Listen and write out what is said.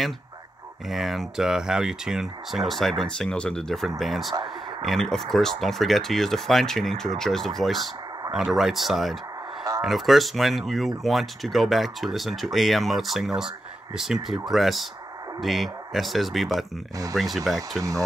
And how you tune single sideband signals into different bands. And of course, don't forget to use the fine tuning to adjust the voice on the right side. And of course, when you want to go back to listen to AM mode signals, you simply press the SSB button and it brings you back to